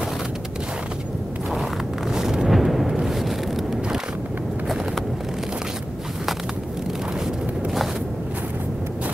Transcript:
(no speech)